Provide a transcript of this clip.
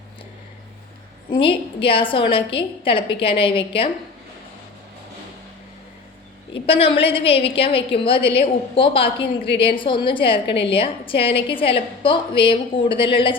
ഇനി ഗ്യാസ് ഓണാക്കി തിളപ്പിക്കാനായി വെക്കാം. ഇപ്പം നമ്മളിത് വേവിക്കാൻ വെക്കുമ്പോൾ ഇതിൽ ഉപ്പോ ബാക്കി ഇൻഗ്രീഡിയൻസോ ഒന്നും ചേർക്കണില്ല. ചേനയ്ക്ക് ചിലപ്പോൾ വേവ് കൂടുതലുള്ള